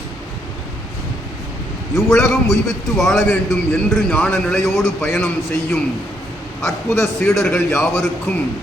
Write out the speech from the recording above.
இவ்வுலகம் உய்வித்து வாழ வேண்டும் என்று ஞான நிலையோடு பயணம் செய்யும் அற்புத சீடர்கள் யாவருக்கும்.